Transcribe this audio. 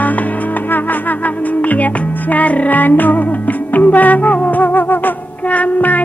Ambiak carano bao ka